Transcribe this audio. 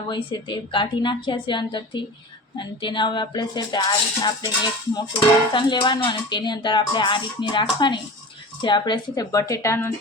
હોય છે તે કાઢી નાખ્યા છે અંદરથી. અને તેને હવે આપણે છે તે આ રીતના આપણે એક મોટું બર્તન લેવાનું અને તેની અંદર આપણે આ રીતની રાખવાની. જે આપણે છે તે બટેટાનો.